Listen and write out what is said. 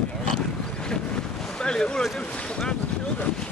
Barely, all I do is put my hands and shoulder.